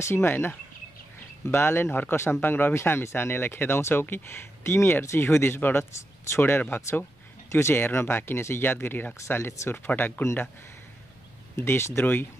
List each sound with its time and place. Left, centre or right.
0.0 s speech: left
9.4 s speech: left
9.8 s speech: left
11.5 s speech: left